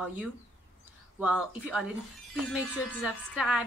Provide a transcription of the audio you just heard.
Are you? Well, if you aren't, please make sure to subscribe.